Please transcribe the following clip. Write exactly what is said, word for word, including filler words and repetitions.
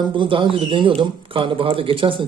Bunu daha önce de deniyordum. Karnabaharda geçen sene.